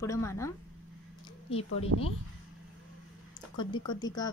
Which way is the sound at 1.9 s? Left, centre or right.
Right.